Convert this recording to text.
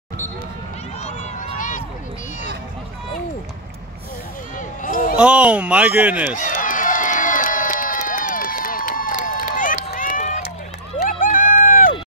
Oh my goodness.